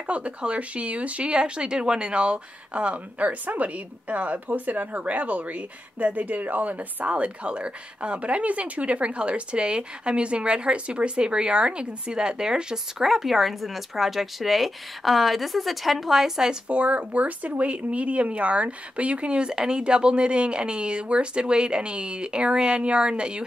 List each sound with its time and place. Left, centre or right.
0.0 s speech: right
1.3 s speech: right
12.7 s speech: centre
16.6 s speech: right